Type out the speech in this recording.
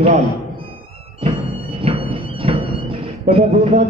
कृपया जोरदार।